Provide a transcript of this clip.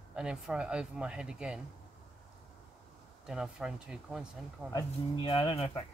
And then throw it over my head again. Then I've thrown two coins then, can't I? Yeah, I don't know if that